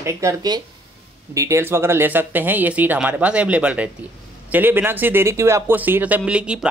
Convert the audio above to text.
करके डिटेल्स वगैरह ले सकते हैं। ये सीट हमारे पास अवेलेबल रहती है। चलिए बिना किसी देरी के हुए आपको सीट असेंबली की।